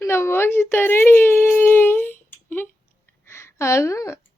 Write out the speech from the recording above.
ನಮ್ಮ ಮೋಕ್ಷಿತ ರೆಡಿ. ಅದು.